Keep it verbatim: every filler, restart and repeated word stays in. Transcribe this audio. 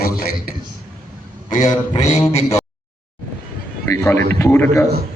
Like this. We are praying the God. We call it Puraka.